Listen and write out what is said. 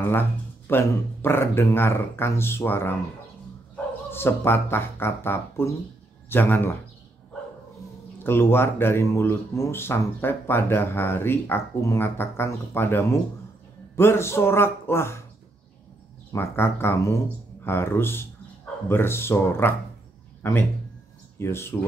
Perdengarkan suaramu. Sepatah kata pun janganlah keluar dari mulutmu sampai pada hari aku mengatakan kepadamu, bersoraklah, maka kamu harus bersorak. Amin. Yosua.